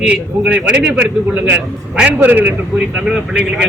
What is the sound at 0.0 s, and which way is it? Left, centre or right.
A man's voice, centre.